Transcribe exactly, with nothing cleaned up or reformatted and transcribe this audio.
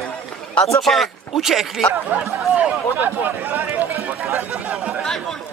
A co pan... Uciek, uciekli.